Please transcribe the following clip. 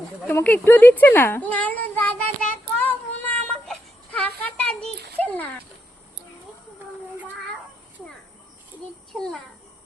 তোমাকে একটুও দিচ্ছে না? নালু দাদা দেখো, বোনা আমাকে টাকাটা দিচ্ছে না, না দিচ্ছে না।